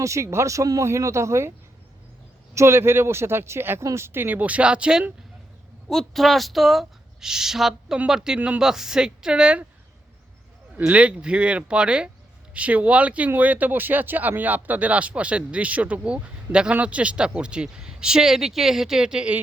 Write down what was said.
মানসিক ভারসাম্যহীনতা হয়ে চলে ফিরে বসে থাকছে। এখন তিনি বসে আছেন উত্তরাস্থ 7 নম্বর 3 নম্বর সেক্টরের লেক ভিউয়ের পাড়ে। সে ওয়ার্কিং ওয়েতে বসে আছে। আমি আপনাদের আশপাশের দৃশ্যটুকু দেখানোর চেষ্টা করছি। সে এদিকে হেঁটে হেঁটে এই।